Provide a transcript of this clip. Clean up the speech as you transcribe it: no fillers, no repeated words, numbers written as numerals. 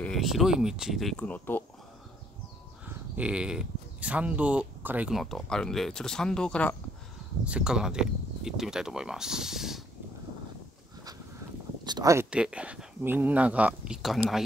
広い道で行くのと、参道から行くのとあるんで、ちょっと参道からせっかくなんで行ってみたいと思います。ちょっとあえてみんなが行かない。